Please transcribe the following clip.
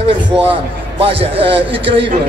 Fois, vaja, increïble.